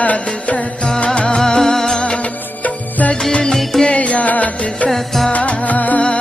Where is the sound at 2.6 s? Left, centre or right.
Left.